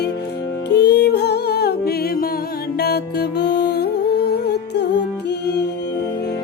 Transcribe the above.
কিভাবে মা ডাকবো তোকে।